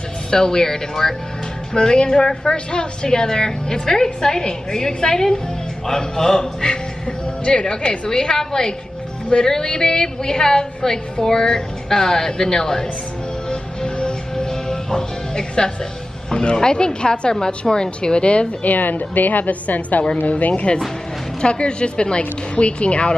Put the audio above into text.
It's so weird, and we're moving into our first house together. It's very exciting. Are you excited? I'm pumped. Dude, okay, so we have like, literally, babe, we have like 4 vanillas. Excessive. No, I think cats are much more intuitive and they have a sense that we're moving because Tucker's just been like tweaking out.